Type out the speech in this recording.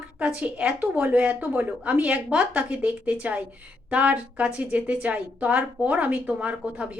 কাছে এত বলো, এত বলো, আমি একবার তাকে দেখতে চাই, তার কাছে যেতে চাই, তারপর আমি তোমার কথা ভেবে।